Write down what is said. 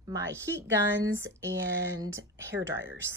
my heat guns and hair dryers.